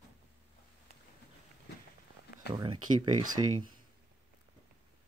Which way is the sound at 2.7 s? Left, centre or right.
Right.